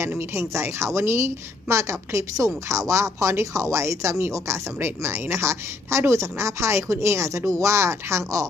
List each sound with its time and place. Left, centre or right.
0.3 s a woman's voice: right
2.3 s speech: right